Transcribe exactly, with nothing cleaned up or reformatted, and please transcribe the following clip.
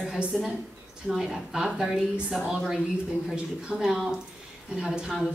They're hosting it tonight at five thirty, so all of our youth, we encourage you to come out and have a time of